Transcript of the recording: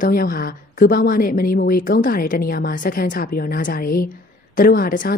၃ယောက်ဟာဂူပေါင်းဝနဲ့မနီမဝေကုန်းတာတဲ့တနေရာမှာစခန်းချပြီးတော့နားကြတယ်။သူတို့ဟာတခြား